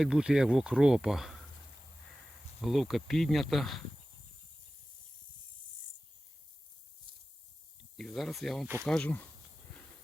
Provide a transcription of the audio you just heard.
Бути як в окропа. Головка піднята. І зараз я вам покажу.